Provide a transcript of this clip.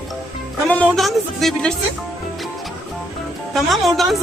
Tamam, oradan da zıplayabilirsin. Tamam, oradan.